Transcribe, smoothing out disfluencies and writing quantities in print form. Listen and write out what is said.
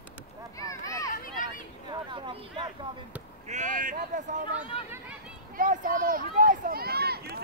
Stop, Calvin. Stop, Calvin. Good. Stop that, Solomon. You guys, Solomon. You guys, Solomon.